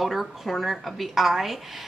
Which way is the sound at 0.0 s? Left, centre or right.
Centre.